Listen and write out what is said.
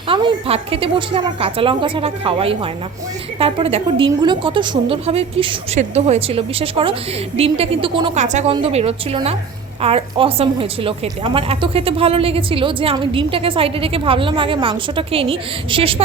আমি ভাত খেতে বসলে আমার কাঁচা লঙ্কা ছাড়া খাওয়াই হয় না। তারপরে দেখো ডিমগুলো কত সুন্দরভাবে কি সেদ্ধ হয়েছিল, বিশেষ করো ডিমটা কিন্তু কোনো কাঁচা গন্ধ বেরোচ্ছিল না, আর অসাম হয়েছিল খেতে। আমার এত খেতে ভালো লেগেছিলো যে আমি ডিমটাকে সাইডে রেখে ভাবলাম আগে মাংসটা খেয়ে নিই, শেষ।